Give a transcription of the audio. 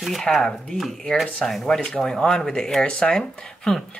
We have the air sign. What is going on with the air sign?